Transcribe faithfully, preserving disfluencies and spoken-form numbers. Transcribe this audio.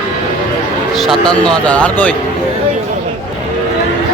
সাতান্ন হাজার। আর কই?